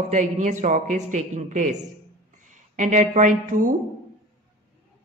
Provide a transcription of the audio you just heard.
Of the igneous rock is taking place. And at point 2,